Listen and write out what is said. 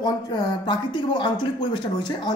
প্রাকৃতিক এবং আঞ্চলিক পরিবেশটা রয়েছে।